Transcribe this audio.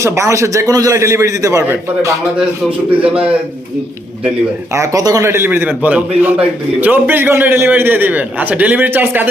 বাংলাদেশের যে কোনো জেলায় ডেলিভারি দিতে পারবেন। একবারে বাংলাদেশ 64 জেলায় ডেলিভারি। আর কত ঘন্টা ডেলিভারি দিবেন বলেন? 24 ঘন্টায় ডেলিভারি। 24 ঘন্টায় ডেলিভারি দিয়ে দিবেন। আচ্ছা, ডেলিভারি চার্জ কাদের?